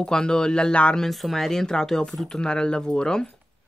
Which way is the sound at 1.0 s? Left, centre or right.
Centre.